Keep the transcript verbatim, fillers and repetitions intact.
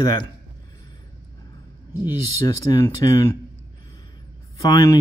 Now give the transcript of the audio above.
At that. He's just in tune. Finely.